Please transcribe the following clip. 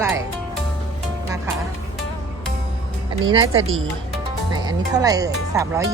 ไหร่ นะคะ อันนี้น่าจะดี ไหนอันนี้เท่าไหร่เอ่ย